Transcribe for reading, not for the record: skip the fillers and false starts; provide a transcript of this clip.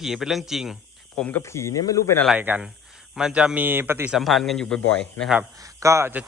ผีเป็นเรื่องจริง ผมกับผีเนี่ยไม่รู้เป็นอะไรกัน มันจะมีปฏิสัมพันธ์กันอยู่บ่อยๆนะครับ ก็จะ